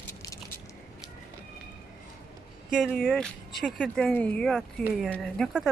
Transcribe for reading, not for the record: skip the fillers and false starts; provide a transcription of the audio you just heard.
Geliyor, çekirdeğini yiyor, atıyor yere. Ne kadar